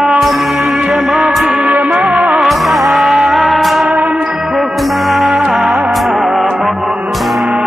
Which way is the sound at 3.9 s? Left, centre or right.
Centre.